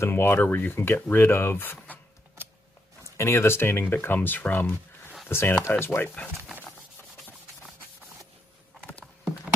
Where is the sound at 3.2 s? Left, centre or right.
Left.